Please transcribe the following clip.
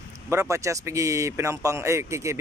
Berapa cas pergi Penampang, KK?